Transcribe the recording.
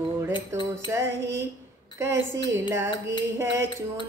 ओढ़ तो सही कैसी लागी है चुनरिया।